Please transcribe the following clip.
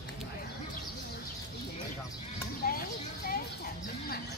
Đấy.